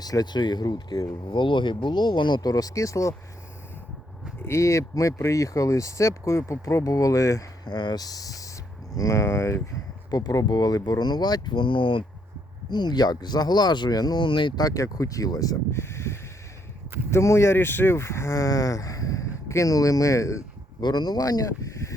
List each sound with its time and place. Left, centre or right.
0.0 s speech: left
4.4 s speech: left
7.6 s speech: left
9.0 s speech: left
10.1 s speech: left
12.7 s speech: left
15.7 s a sound: left
17.1 s speech: left
20.8 s speech: left